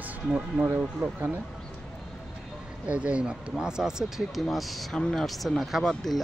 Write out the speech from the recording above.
মরে উঠলো ওখানে। এই যে এইমাত্র মাছ আছে ঠিকই, মাছ সামনে আসছে না, খাবার দিলে।